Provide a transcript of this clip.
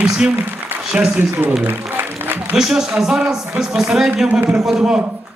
І всім щастя і здоров'я. Ну що ж, а зараз безпосередньо ми переходимо.